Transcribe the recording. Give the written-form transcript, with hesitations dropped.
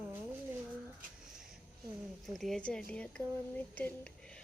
പുതിയ ചെടിയൊക്കെ വന്നിട്ടുണ്ട്.